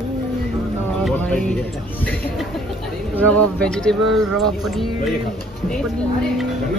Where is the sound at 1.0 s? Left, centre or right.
Centre.